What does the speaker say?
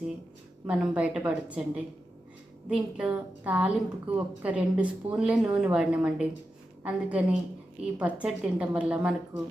మనం బయటపడచ్చండి. దీంట్లో తాలింపుకు ఒక్క 2 స్పూన్లే నూనె వాడినామండి. అందుకని ఈ పచ్చడి తినటం వల్ల మనకు.